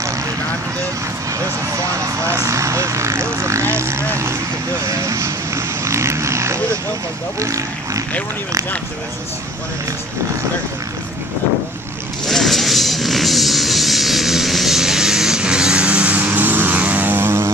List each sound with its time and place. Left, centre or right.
1.4 s vehicle: right
4.8 s speech: right
5.9 s vehicle: right
7.3 s speech: right
12.3 s a sound: centre; by 17.5 s right